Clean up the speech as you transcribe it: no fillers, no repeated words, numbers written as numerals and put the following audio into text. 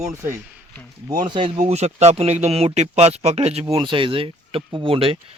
बोंड साईज बघू शकता आपण, एकदम मोठी 5 पाकळ्याची बोंड साईज आहे, टप्पू बोंड आहे.